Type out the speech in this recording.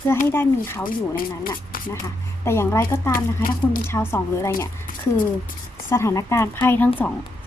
พื่อให้ได้มีเขาอยู่ในนั้นน่ะนะคะ แต่อย่างไรก็ตามนะคะ ถ้าคุณเป็นชาวสองหรืออะไรเนี่ย คือสถานการณ์ไพ่ทั้งสอง